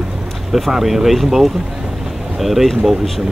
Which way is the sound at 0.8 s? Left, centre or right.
Centre.